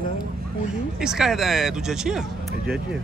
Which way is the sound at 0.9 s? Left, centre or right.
Centre.